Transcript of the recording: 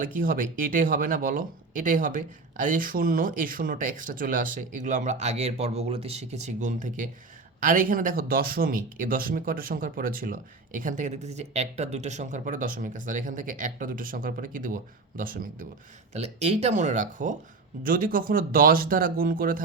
কি হবে? এটাই হবে না বলো? এটাই হবে। আর এই শূন্য, এই শূন্যটা এক্সট্রা চলে আসে, এগুলো আমরা আগের পর্বগুলোতে শিখেছি গুণ থেকে। আর এখানে দেখো দশমিক, এই দশমিক কটা সংখ্যার পরে ছিল? এখান থেকে দেখতেছি যে একটা দুটো সংখ্যার পরে দশমিক আছে, তাহলে এখান থেকে একটা দুটো সংখ্যার পরে কি দেবো? দশমিক দেবো। তাহলে এইটা মনে রাখো, যদি কখনো 10 দ্বারা গুণ করে।